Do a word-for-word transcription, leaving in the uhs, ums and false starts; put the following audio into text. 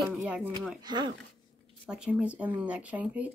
Um, yeah, green and white. How? Black Champions, I mean, like Shining Fates.